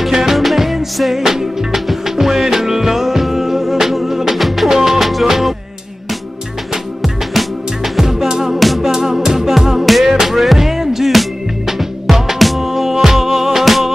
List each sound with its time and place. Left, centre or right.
0.0 s music: centre
1.1 s music: centre
4.6 s music: centre
5.0 s music: centre
7.3 s music: centre
8.0 s music: centre
8.5 s music: centre
8.8 s music: centre